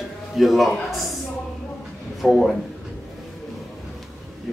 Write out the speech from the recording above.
Your locks. For one.